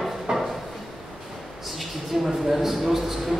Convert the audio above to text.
Всички тия материали са доста скъпи.